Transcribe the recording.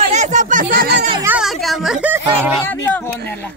Eso pasó la de allá, cama. Ni ponerlas.